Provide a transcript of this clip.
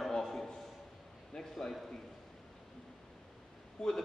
Office. Next slide, please. Who are the